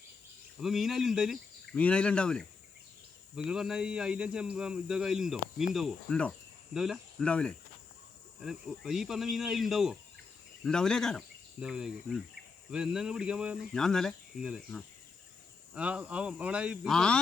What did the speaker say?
അപ്പൊ മീൻ അതിലുണ്ടല്ലേ? മീനതിലുണ്ടാവൂലേ? അപ്പൊ നിങ്ങൾ പറഞ്ഞ ഈ അയിലും ചെമ്പ ഇതൊക്കെ അതിലുണ്ടോ? മീൻ ഉണ്ടാവോ? ഉണ്ടോ? ഉണ്ടാവില്ല. ഉണ്ടാവൂലേ? അല്ല, ഈ പറഞ്ഞ മീൻ അതിലുണ്ടാവോ? ഉണ്ടാവൂലേ കാരം. ഉണ്ടാവില്ലായിരിക്കും. അപ്പൊ എന്നാ നിങ്ങൾ പിടിക്കാൻ പോയായിരുന്നു? ഞാൻ ഇന്നലെ. ഇന്നലെ. ആ. അവിടെ ആ.